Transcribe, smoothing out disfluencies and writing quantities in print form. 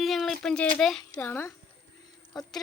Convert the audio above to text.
ഞങ്ങളിപ്പം ചെയ്തത് ഇതാണ്. ഒത്തിരി.